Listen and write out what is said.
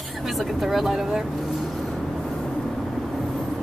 I was looking at the red light over there.